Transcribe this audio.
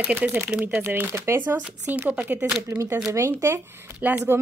Paquetes de plumitas de 20 pesos, 5 paquetes de plumitas de 20, las gomitas.